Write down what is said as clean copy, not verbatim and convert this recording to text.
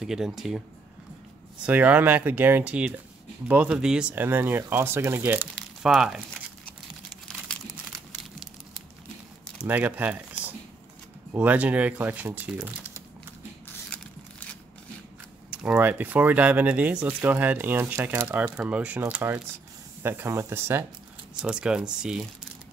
To get into. So you're automatically guaranteed both of these, and then you're also going to get 5 Mega Packs. Legendary Collection 2. Alright, before we dive into these, let's go ahead and check out our promotional cards that come with the set. So let's go ahead and see.